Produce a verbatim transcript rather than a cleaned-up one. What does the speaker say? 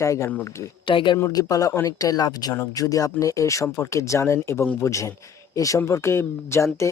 Tiger মুরগি। Tiger মুরগি পালা অনেকটাই লাভজনক যদি আপনি এ সম্পর্কে জানেন এবং বোঝেন। এ সম্পর্কে জানতে।